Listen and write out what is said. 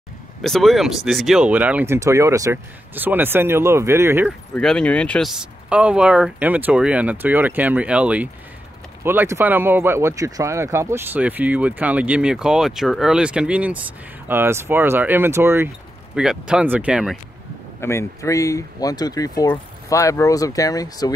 Mr. Williams, this is Gil with Arlington Toyota, sir. Just want to send you a little video here regarding your interest of our inventory and the Toyota Camry LE. Would like to find out more about what you're trying to accomplish, so if you would kindly give me a call at your earliest convenience. As far as our inventory, we got tons of Camry. I mean, 3, 1, 2, 3, 4, 5 rows of Camry. So we